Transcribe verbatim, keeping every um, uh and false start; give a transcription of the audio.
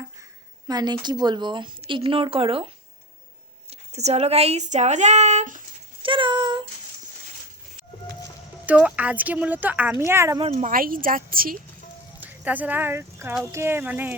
মানে কি বলবো, ইগনোর করো। তো চলো গাইস, যাওয়া যাক, চলো। তো আজকে মূলত আমি আর আমার মাই যাচ্ছি, তাছাড়া আর কাউকে মানে।